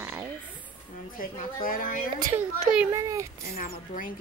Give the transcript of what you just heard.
I'm gonna take my flat iron. 2-3 minutes. And I'm gonna bring